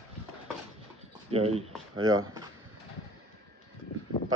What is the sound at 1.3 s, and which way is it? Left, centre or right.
Speech, centre.